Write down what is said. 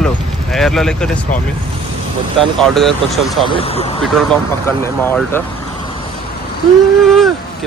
ఎయిర్లో లెక్కనే స్వామి. మొత్తానికి ఆల్టో దగ్గరకు వచ్చాం స్వామి. పెట్రోల్ పంప్ పక్కనే మా ఆల్టో.